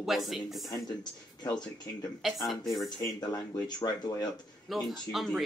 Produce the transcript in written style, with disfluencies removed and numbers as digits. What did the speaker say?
Was an independent Celtic kingdom, and they retained the language right the way up into the